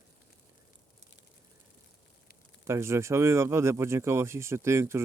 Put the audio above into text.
Także chciałbym naprawdę podziękować jeszcze tym, którzy